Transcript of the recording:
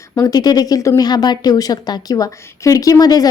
मग तिथे देखील तुम्ही हा भात ठेवू शकता किंवा खिडकीमध्ये.